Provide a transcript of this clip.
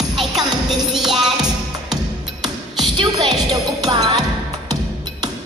Ai cam întârziat. Știu că ești ocupat.